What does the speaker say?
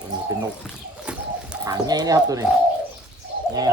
ตัวนี้เป็นนก หางใหญ่เลยครับตัวนี้ ใหญ่